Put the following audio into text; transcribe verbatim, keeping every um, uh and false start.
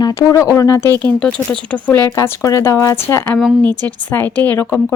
পুরো ওড়নাতেই কিন্তু ছোট ছোট ফুলের কাজ করে দেওয়া আছে এবং নিচের সাইডে এরকম।